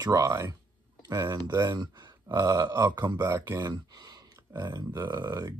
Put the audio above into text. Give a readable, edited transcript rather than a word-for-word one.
dry, and then I'll come back in and